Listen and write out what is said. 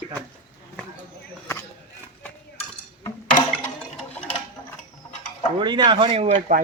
તોડી નાખો ને એવું હોય.